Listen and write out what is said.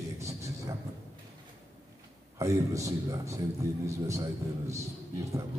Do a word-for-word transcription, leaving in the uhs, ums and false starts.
Eksiksiz yapın. Hayırlısıyla sevdiğiniz ve saydığınız bir tablo.